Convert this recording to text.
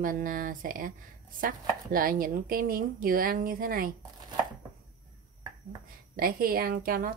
Mình sẽ xắt lại những cái miếng vừa ăn như thế này để khi ăn cho nó.